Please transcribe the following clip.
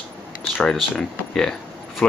Straighter soon. Yeah.